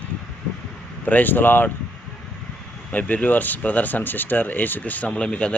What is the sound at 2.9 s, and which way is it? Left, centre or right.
Speech, left.